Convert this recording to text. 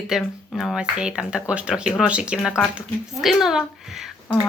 Ну, ось я їй там також трохи грошиків на карту скинула.